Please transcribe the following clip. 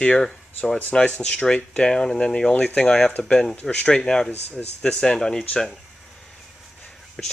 Here, so it's nice and straight down, and then the only thing I have to bend or straighten out is this end on each end, which